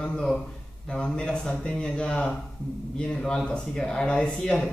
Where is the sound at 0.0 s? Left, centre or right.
Centre.